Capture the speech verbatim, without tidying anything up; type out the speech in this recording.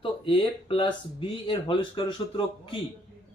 তো এ plus B এর whole স্কোয়ারের সূত্র কি?